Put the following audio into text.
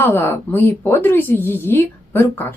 Моїй подрузі її перукар.